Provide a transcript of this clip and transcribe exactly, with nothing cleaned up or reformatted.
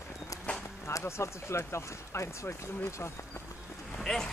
Ja, das hat sich vielleicht nach ein, zwei Kilometern. Äh.